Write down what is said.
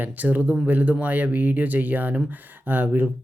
ചെറുതും വലുതുമായ വീഡിയോ ചെയ്യാനും.